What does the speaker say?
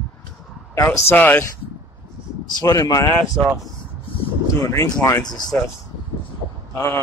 Outside, sweating my ass off, doing inclines and stuff.